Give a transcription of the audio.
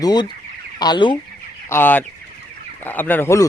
দুধ, আলু আর আপনার হলুদ।